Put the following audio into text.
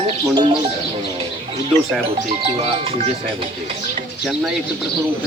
म्हणून मग उद्धव साहेब होते किंवा शिंदे साहेब होते, त्यांना एकत्र करून.